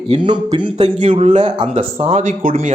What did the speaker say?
இன்னும் பின்தங்கியுள்ள அந்த சாதி கொடுமை.